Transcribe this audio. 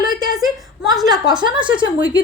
লইতে আসি। মশলা কষানো শেষে মুই।